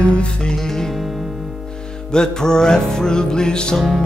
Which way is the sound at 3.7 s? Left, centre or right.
Centre.